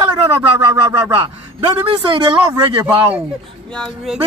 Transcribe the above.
No, bra, bra, bra, bra, bra. Then it mean say they love reggae, pal. Me a reggae.